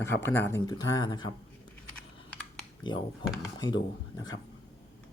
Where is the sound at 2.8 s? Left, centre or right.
Centre.